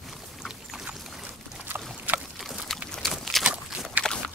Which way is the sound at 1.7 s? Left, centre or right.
Right.